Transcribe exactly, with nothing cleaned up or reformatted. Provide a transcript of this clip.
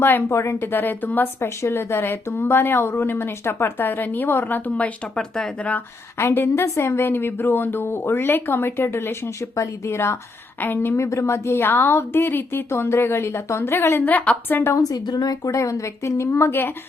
Important ಇದ್ದಾರೆ, ತುಂಬಾ special ಇದ್ದಾರೆ, ತುಂಬಾನೇ ಅವರು ನಿಮ್ಮನ್ನ ಇಷ್ಟಪಡ್ತಾ ಇದ್ದಾರೆ, ನೀವು ಅವ್ರನ್ನ ತುಂಬಾ ಇಷ್ಟಪಡ್ತಾ ಇದ್ದೀರಾ. And in the same way ನೀವಿಬ್ರು ಒಂದು ಒಳ್ಳೆ ಕಮಿಟೆಡ್ ರಿಲೇಶನ್ಶಿಪ್ ಅಲ್ಲಿ ಇದ್ದೀರಾ. ಅಂಡ್ ನಿಮ್ಮಿಬ್ರ ಮಧ್ಯೆ ಯಾವುದೇ ರೀತಿ ತೊಂದರೆಗಳಿಲ್ಲ. ತೊಂದರೆಗಳೆಂದ್ರೆ ups and downs ಇದ್ರೂ ಕೂಡ ಈ ಒಂದು ವ್ಯಕ್ತಿ ನಿಮಗೆ.